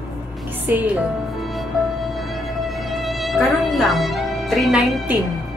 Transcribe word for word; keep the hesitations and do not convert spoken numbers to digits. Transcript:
Sale. Karon lang, three nineteen.